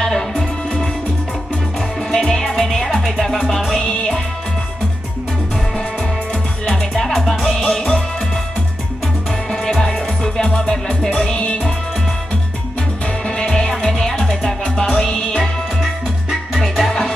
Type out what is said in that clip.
Menea, menea la petaca pa' mí. La petaca pa' mí. Te bailo, sube a moverlo este ring. Menea, menea la petaca pa' mí. Petaca.